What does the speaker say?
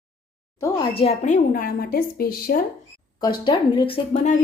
તો આજે આપણે ઉનાળા માટે special custard milkshake બનાવી.